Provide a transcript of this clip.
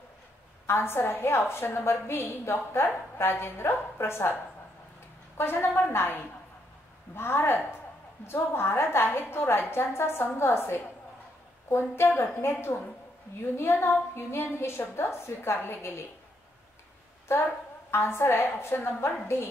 Answer आहे option number B, doctor Rajendra Prasad. Question number 9. Bharat, जो भारत आहे तो राज्यांचा संघ असेल, कोणत्या घटनेतून union of union हे शब्द स्वीकारले गेले? तर आन्सर आहे option number D.